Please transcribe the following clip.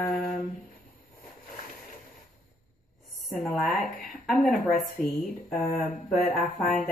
Similac. I'm gonna breastfeed, but I find